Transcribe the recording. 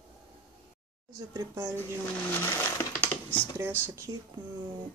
Fazer o preparo de um expresso aqui com o